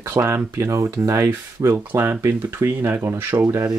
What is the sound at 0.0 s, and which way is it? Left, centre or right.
Speech, right.